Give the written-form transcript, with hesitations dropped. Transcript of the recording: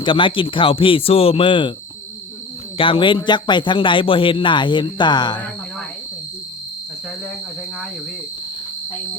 ก็มากินข้าวพี้ซุมื้อ กลางเว็นจักไปทางใดบ่เห็นหน้าเห็นตา อาศัยแรงอาศัยงานอยู่พี้